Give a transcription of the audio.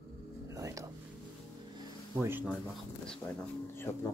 Leider. Muss ich neu machen bis Weihnachten. Ich habe noch.